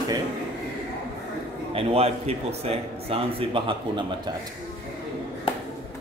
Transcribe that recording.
Okay. And why people say Zanzibar hakuna matata.